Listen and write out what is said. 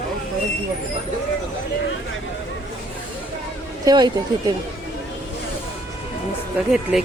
ठेवा इथे, घेते मी. मस्त घेतले.